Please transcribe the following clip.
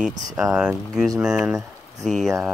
Beat Guzman, the